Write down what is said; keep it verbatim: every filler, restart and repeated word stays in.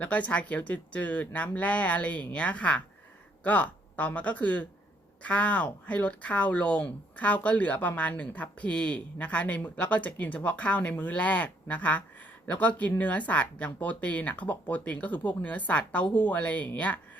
แล้วก็ชาเขียวจืดๆน้ำแร่อะไรอย่างเงี้ยค่ะ ก็ต่อมาก็คือ ข้าวให้ลดข้าวลง ข้าวก็เหลือประมาณหนึ่งทัพพีนะคะในมื้อแล้วก็จะกินเฉพาะข้าวในมื้อแรกนะคะ แล้วก็กินเนื้อสัตว์อย่างโปรตีนอ่ะเขาบอกโปรตีนก็คือพวกเนื้อสัตว์เต้าหู้อะไรอย่างเงี้ย